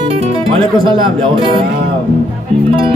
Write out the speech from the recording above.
Waalaikumsalam. Jawab salam.